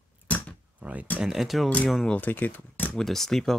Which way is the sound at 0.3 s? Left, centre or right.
Left.